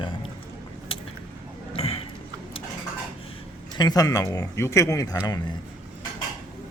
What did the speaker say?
생선 나오고 육해공이 다 나오네.